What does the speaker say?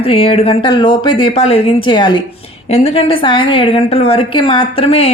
7 గంటల లోపే దీపాలు వెలిగించేయాలి. ఎందుకంటే సాయంత్రం 7 గంటల వరకే మాత్రమే.